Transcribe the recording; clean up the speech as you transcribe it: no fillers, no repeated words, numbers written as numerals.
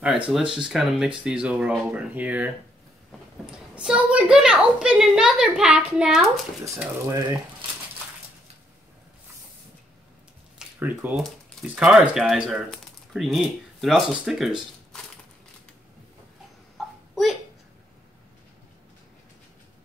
All right, so let's just kind of mix these over all over in here. So we're gonna open another pack now. Get this out of the way. Pretty cool. These cards, guys, are pretty neat. They're also stickers. Wait.